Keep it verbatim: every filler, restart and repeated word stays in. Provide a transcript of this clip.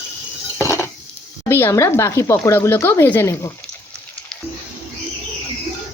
আমরা বাকি পকোড়াগুলোকেও ভেজে নেব।